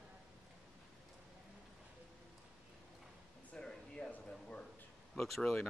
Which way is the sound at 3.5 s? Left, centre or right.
Centre.